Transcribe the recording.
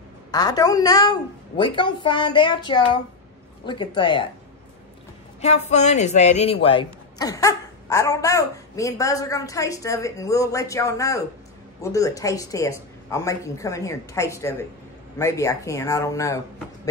I don't know. We gonna find out, y'all. Look at that. How fun is that anyway? I don't know. Me and Buzz are gonna taste of it, and we'll let y'all know. We'll do a taste test. I'll make him come in here and taste of it. Maybe I can. I don't know.